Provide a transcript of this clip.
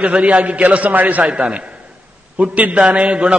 ಸರಿಯಾಗಿ ಕೆಲಸ ಮಾಡಿ ಸಾಯ್ತಾನೆ. ಹುಟ್ಟಿದ್ದಾನೆ, ಗುಣ.